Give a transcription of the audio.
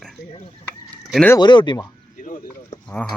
என்னது, ஒரே ஒரு டீமா? ஆஹா.